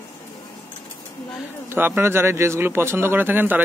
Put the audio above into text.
তো আপনারা যারা এই ড্রেসগুলো পছন্দ করে থাকেন তারা